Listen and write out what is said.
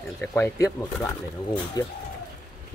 Em sẽ quay tiếp một cái đoạn để nó gù tiếp.